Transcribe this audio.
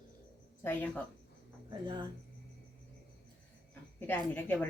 ใส่ยังก็ ไปดาน พี่ดานอยู่แล้วเดี๋ยว